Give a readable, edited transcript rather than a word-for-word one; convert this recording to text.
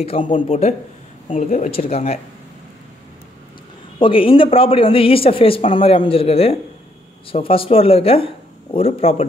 Compound போட்டு உங்களுக்கு வச்சுருக்காங்க. ஓகே, இந்த ப்ராப்பர்ட்டி வந்து ஈஸ்ட்டை ஃபேஸ் பண்ண மாதிரி அமைஞ்சிருக்குது. ஸோ ஃபஸ்ட் ஃப்ளோரில் இருக்க ஒரு ப்ராப்பர்ட்டி.